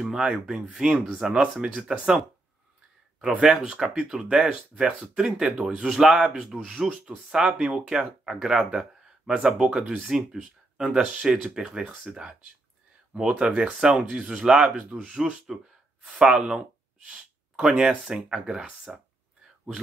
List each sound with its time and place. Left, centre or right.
0.0 s speech: centre
3.2 s speech: right; by 18.9 s centre